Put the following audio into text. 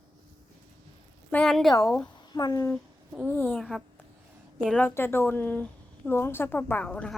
ไม่งั้นเดี๋ยวมันนี่ครับ เดี๋ยวเราจะโดนล้วงซะเปล่าๆนะครับ